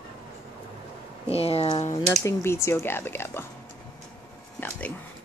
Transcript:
Yeah, nothing beats Yo Gabba Gabba. Nothing.